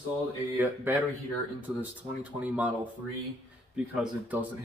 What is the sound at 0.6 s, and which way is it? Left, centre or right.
Speech, centre.